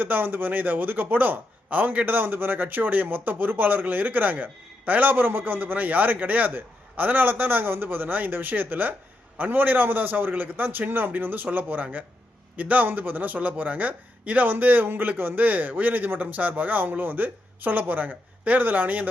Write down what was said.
தான் வந்து பார்த்தீங்கன்னா இதை ஒதுக்கப்படும். அவங்க கிட்ட தான் வந்து பார்த்தீங்கன்னா கட்சியோடைய மொத்த பொறுப்பாளர்களும் இருக்கிறாங்க. தைலாபுரம் பக்கம் வந்து பார்த்தீங்கன்னா யாரும் கிடையாது. அதனால தான் நாங்கள் வந்து பார்த்தீங்கன்னா இந்த விஷயத்தில் அன்புமணி ராமதாஸ் அவர்களுக்கு தான் சின்னம் அப்படின்னு வந்து சொல்ல போகிறாங்க. இதுதான் வந்து பார்த்தீங்கன்னா சொல்ல போகிறாங்க. இதை வந்து உங்களுக்கு வந்து உயர்நீதிமன்றம் சார்பாக அவங்களும் வந்து சொல்ல போகிறாங்க. தேர்தல் ஆணையம் இந்த